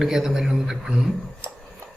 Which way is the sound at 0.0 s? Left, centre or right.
Centre.